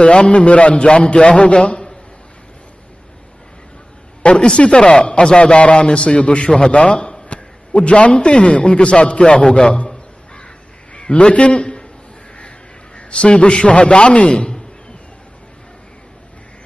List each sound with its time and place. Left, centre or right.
0.0 s a man's voice: left
4.2 s a man's voice: left
6.7 s a sound: left
8.1 s a man's voice: left
10.9 s a man's voice: left